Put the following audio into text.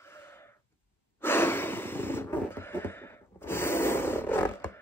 (no speech)